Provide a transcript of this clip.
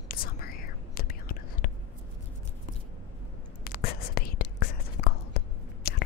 Summer here, to be honest. Excessive heat, excessive cold. I don't